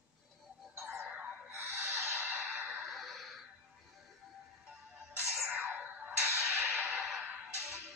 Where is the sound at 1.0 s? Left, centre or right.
Right.